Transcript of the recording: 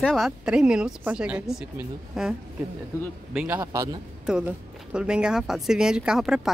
Sei lá, 3 minutos pra chegar aqui. 5 minutos. É. Porque é tudo bem engarrafado, né? Tudo. Tudo bem engarrafado. Se vier de carro, prepare.